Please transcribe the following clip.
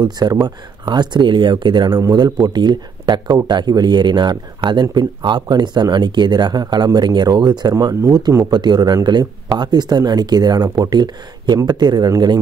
ரோஹித் சர்மா ஆஸ்திரேலியாவுக்கு எதிரான முதல் போட்டியில் டக் அவுட் ஆகி வெளியேறினார். அதன்பின் ஆப்கானிஸ்தான் அணிக்கு எதிராக களமிறங்கிய ரோஹித் சர்மா 131 ரன்களையும் பாகிஸ்தான் அணிக்கு எதிரான போட்டியில் 87 ரன்களையும்.